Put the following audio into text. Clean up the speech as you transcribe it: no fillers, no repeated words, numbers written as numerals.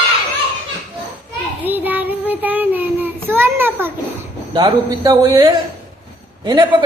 જે દારૂ પીતા હોય ને એને સોરને પકડે. દારૂ પીતા હોય એને પકડે.